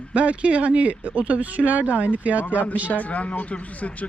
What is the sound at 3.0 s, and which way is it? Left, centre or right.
Speech, left.